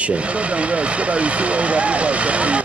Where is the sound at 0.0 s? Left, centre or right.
Right.